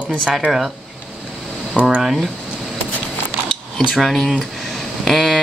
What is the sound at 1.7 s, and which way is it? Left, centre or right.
Speech, right.